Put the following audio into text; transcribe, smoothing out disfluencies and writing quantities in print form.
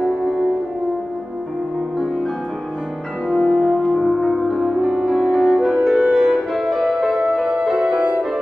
(no speech)